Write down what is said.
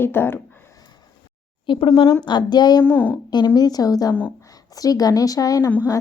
అవుతారు. ఇప్పుడు మనం అధ్యాయము 8 చదువుతాము. శ్రీ గణేశాయ నమః.